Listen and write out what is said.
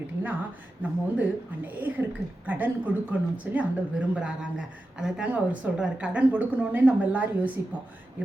கேட்டிங்கன்னா, நம்ம வந்து அநேகருக்கு கடன் கொடுக்கணும்னு சொல்லி ஆண்டவர் விரும்புகிறாராங்க. அதை தாங்க அவர் சொல்கிறார். கடன் கொடுக்கணுன்னே நம்ம எல்லாரும் யோசிப்போம்.